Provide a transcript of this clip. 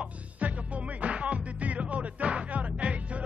Take it from me, I'm the D, the O, the double L, the A to the.